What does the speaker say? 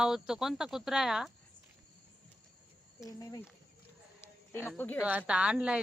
अहो, तो कोणता कुत्रा आहे हा? ते नाही माहिती. ते नको घेऊ. तो आता आणलाय.